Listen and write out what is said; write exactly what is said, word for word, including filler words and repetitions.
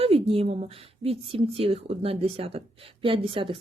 Віднімемо від сім цілих одна десята п'ять десятих.